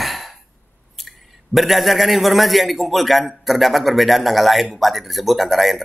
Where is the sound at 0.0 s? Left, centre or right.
Centre.